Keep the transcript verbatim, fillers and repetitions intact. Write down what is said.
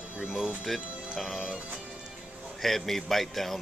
Removed it, uh, had me bite down.